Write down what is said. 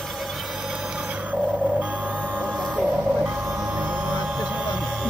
Otomatis, Bang.